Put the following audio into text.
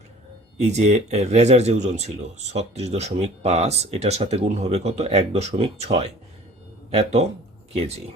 এই যে রেজার যে ওজন ছিল 36.5, এটার সাথে গুণ হবে কত? 1.6 এত কেজি।